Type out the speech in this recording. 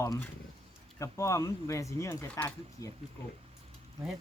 ม กะป้อมมันเป็นสิเยื่องใส่ตาคือเขียดคือกบ มาเฮ็ด